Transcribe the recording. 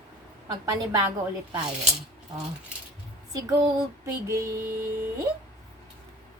Magpanibago ulit tayo. Oh. Si Gold Piggy.